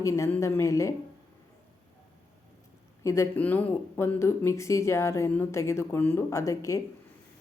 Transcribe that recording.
ನೆಂದ ಮೇಲೆ ಇದನ್ನು ಒಂದು ಮಿಕ್ಸಿ ಜಾರನ್ನು ತೆಗೆದುಕೊಂಡು ಅದಕ್ಕೆ.